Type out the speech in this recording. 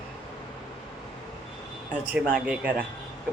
असे मागे करा.